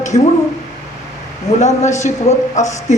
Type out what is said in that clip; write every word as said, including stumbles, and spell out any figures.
घेऊन मुलांना शिकवत असतील.